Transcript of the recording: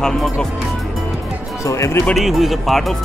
Hallmark of TCA. So everybody who is a part of